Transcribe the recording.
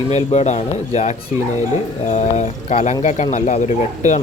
Female ബേർഡാണ്. ജാക്സീനയിൽ കലങ്ക കണ്ണല്ല, അതൊരു വെട്ട്.